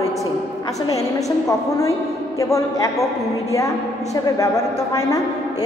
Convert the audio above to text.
রয়েছে। আসলে অ্যানিমেশন কখনোই কেবল একক মিডিয়া হিসেবে ব্যবহৃত হয় না।